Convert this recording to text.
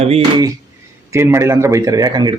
ನವಿ clean ಮಾಡಿಲ್ಲ ಅಂದರೆ ಬೈತಾರೆ, ಯಾಕೆ ಹಂಗೆ.